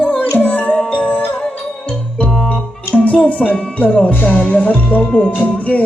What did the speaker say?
คู่ฝันตลอดกาลนะครับ น้องบูขันเท